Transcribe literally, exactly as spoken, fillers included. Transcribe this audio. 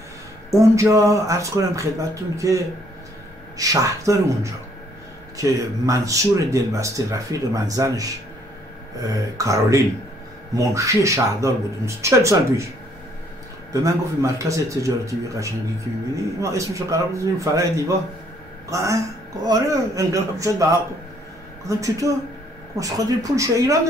اونجا عرض کنم خدمتتون که شهردار اونجا که منصور دلبسته رفیق من، زنش کارولین منشی شهردار بود چهل سال پیش، به من گفت مرکز تجارتی قشنگی که می‌بینی ما اسمشو قرار بذاریم فرح دیبا. آره انقلاب شد به حق. گفتم چطور؟ گفت خاطر پول ایران.